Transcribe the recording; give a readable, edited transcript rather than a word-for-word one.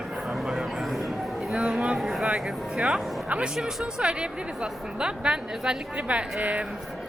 Ben bayağı beğendim. İnanılmaz güzel gözüküyor. Ama şimdi şunu söyleyebiliriz aslında. Ben özellikle.